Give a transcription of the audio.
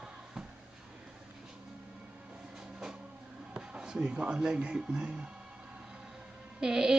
So you got a leg out now. Yeah.